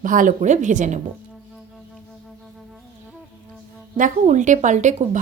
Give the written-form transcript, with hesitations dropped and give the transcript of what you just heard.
ভালো করে ভেজে নেব। দেখো উল্টে পাল্টে খুব